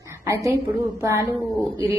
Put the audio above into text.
అయితే ఇప్పుడు పాలు.